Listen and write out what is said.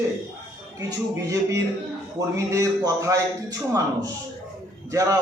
কিছু বিজেপির কর্মীদের কথায় কিছু মানুষ যারা।